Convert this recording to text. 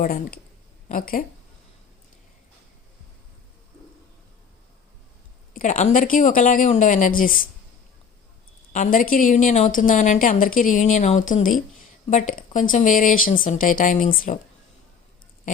Okay, ఇక్కడ అందరికీ ఒకలాగే ఉండవు ఎనర్జీస్. అందరికీ రీయూనియన్ అవుతుందా అని అంటే అందరికీ రీయూనియన్ అవుతుంది, బట్ కొంచెం వేరియేషన్స్ ఉంటాయి టైమింగ్స్లో.